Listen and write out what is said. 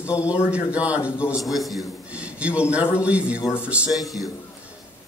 The Lord your God who goes with you. He will never leave you or forsake you.